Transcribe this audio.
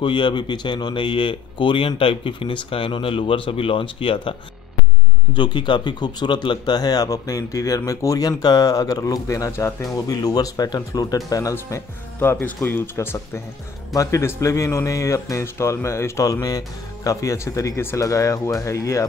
ये अभी पीछे इन्होंने ये कोरियन टाइप की फिनिश का इन्होंने लूवर्स अभी लॉन्च किया था, जो कि काफ़ी खूबसूरत लगता है। आप अपने इंटीरियर में कोरियन का अगर लुक देना चाहते हैं, वो भी louvres pattern floated panels में, तो आप इसको यूज कर सकते हैं। बाकी डिस्प्ले भी इन्होंने अपने इंस्टॉल में काफ़ी अच्छे तरीके से लगाया हुआ है। ये।